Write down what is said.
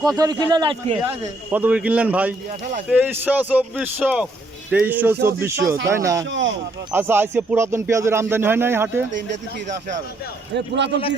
কত কিনলেন আজকে? কত করে কিনলেন ভাই? 2300, 2400। 2300, 2400, তাই না? আচ্ছা, আজকে পুরাতন পেঁয়াজের আমদানি হয় নাই হাটে? পুরাতন।